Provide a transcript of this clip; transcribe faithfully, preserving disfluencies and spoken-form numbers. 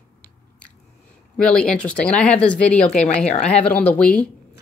Really interesting. And I have this video game right here. I have it on the Wii.